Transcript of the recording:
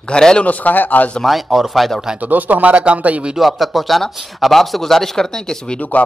घरेलू नुस्खा है, आजमाएं और फ़ायदा उठाएं। तो दोस्तों, हमारा काम था ये वीडियो आप तक पहुंचाना। अब आपसे गुजारिश करते हैं कि इस वीडियो को आप